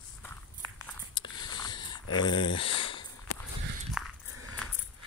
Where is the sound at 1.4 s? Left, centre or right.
Centre.